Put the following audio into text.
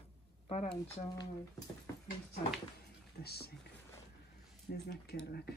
Parancsolj! Nézd csak, tessék. Nézd meg, kérlek.